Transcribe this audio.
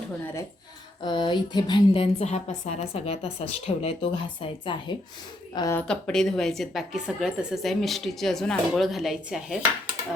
होणार आहेत. इथे भांड्यांचा हा पसारा सगळा तसाच ठेवला आहे, तो घासायचा आहे. कपडे धुवायचे आहेत, बाकी सगळं तसंच आहे. मिष्टीची अजून आंघोळ घालायची आहे.